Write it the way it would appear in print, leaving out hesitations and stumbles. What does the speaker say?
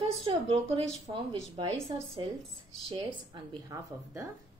Refers to a brokerage firm which buys or sells shares on behalf of the